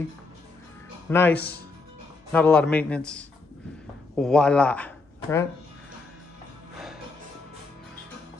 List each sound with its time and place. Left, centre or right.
1.1 s a man's voice: centre